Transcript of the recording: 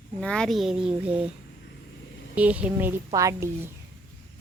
નારિયેળિયું હે. ये है मेरी પાડી.